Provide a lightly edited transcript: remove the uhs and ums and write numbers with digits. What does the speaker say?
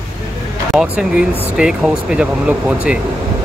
Ox and grill steak house पे जब हम लोग पहुँचे।